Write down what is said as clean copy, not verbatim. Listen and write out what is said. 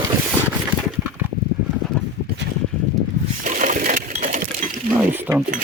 No i stąd.